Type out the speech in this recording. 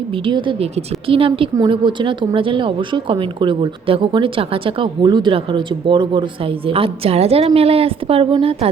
ভিডিওতে দেখেছি, কি নাম ঠিক মনে পড়ছে না, তোমরা জানলে অবশ্যই কমেন্ট করে বলো। দেখো ওখানে চাকা চাকা হলুদ রাখা রয়েছে বড় বড় সাইজের। আর যারা যারা মেলায় আসতে পারবো না।